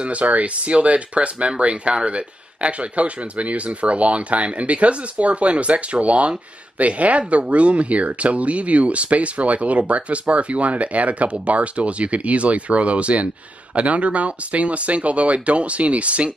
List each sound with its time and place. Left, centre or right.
0.0 s speech: right